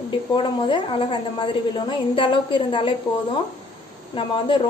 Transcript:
இப்படி போடும் போது அழகாக இந்த மாதிரி விழணும். இந்த அளவுக்கு இருந்தாலே போதும். நம்ம வந்து